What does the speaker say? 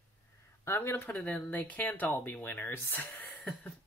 I'm going to put it in, they can't all be winners.